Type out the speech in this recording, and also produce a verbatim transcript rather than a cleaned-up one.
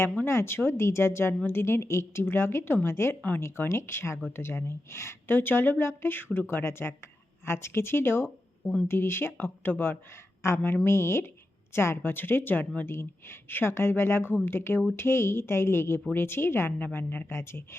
কেমন আছো? দিজার জন্মদিনের একটি ব্লগে তোমাদের অনেক অনেক স্বাগত জানাই। তো চলো ব্লগটা শুরু করা যাক। আজকে ছিল উনতিরিশে অক্টোবর, আমার মেয়ের চার বছরের জন্মদিন। সকালবেলা ঘুম থেকে উঠেই তাই লেগে পড়েছি রান্নাবান্নার কাজে।